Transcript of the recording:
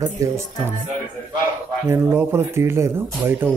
దేవస్థానం. నేను లోపల తీయలేదు, బయట.